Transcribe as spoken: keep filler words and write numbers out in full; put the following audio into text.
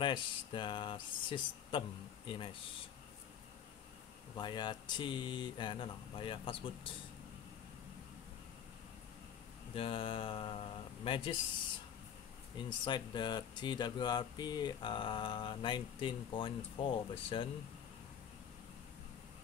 Flash the system image via T uh, no no via fastboot. The Magisk inside the T W R P uh, nineteen point four version.